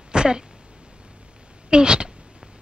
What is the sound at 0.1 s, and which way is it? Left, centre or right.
Throat clearing, right.